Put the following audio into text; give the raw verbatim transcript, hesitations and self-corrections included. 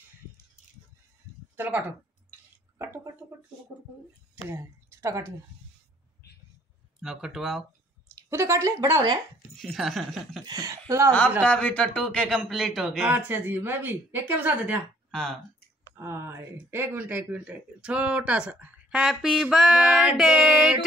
चलो काटो काटो काटो काटो काटो, चलिए छोटा काटिए। लो कटवाओ। खुद काट ले, बड़ा हो रहा है। लाओ। आपका भी तो टू के कंप्लीट हो गए। अच्छा जी, मैं भी एक के साथ दिया। हाँ। एक मिनट एक मिनट, छोटा सा। Happy birthday.